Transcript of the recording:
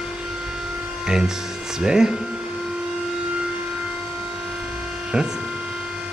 1, 2. Schaut.